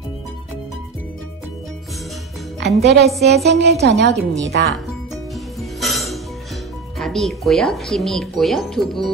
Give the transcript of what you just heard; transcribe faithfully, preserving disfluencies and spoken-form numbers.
안드레스의 생일 저녁입니다. 밥이 있고요, 김이 있고요, 두부.